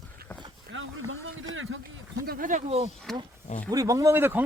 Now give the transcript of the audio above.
야, 우리 멍멍이들 저기 건강하자고. 어? 우리 멍멍이들.